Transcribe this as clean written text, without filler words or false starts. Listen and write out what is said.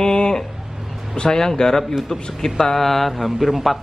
Saya nggarap YouTube sekitar hampir 4